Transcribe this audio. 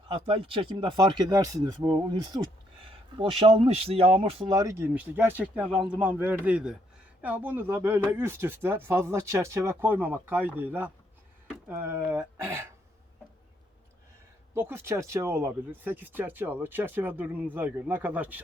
Hatta ilk çekimde fark edersiniz. Bu üstü boşalmıştı, yağmur suları girmişti. Gerçekten randıman verdiydi. Yani bunu da böyle üst üste fazla çerçeve koymamak kaydıyla 9 çerçeve olabilir, 8 çerçeve olur. Çerçeve durumunuza göre ne kadar.